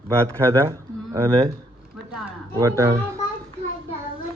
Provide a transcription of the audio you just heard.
ભાત ખાધા અને વટાણા. વટાણા.